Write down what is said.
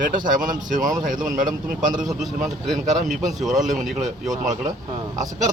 Collector साहेबांना सेवा सांगितलं, म्हणजे मॅडम, तुम्ही 15 दिवसात दुसरी माणसं ट्रेन करा, मी पण शिवरावले म्हणजे इकडं यवतमाळकडं असं कर.